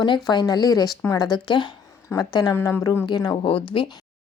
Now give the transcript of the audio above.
ಕೊನೆಗೆ finally rest ಮಾಡೋದಕ್ಕೆ ಮತ್ತೆ ನಮ್ಮ ನಮ್ಮ ರೂಮ್ಗೆ ನಾವು ಹೋದ್ವಿ.